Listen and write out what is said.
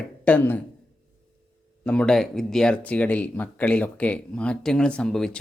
പെട്ടെന്ന് നമ്മുടെ വിദ്യാർത്ഥികളിൽ, മക്കളിലൊക്കെ മാറ്റങ്ങൾ സംഭവിച്ചു.